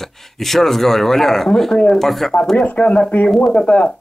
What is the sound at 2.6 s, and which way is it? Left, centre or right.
Speech, left.